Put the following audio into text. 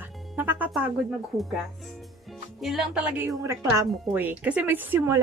Nakakapagod maghugas. Yun lang talaga yung reklamo ko eh. Kasi magsisimula